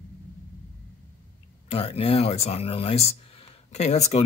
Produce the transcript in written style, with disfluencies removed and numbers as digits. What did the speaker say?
All right, now it's on real nice. Okay, let's go